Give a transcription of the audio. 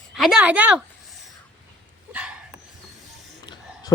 High দাও, high দাও।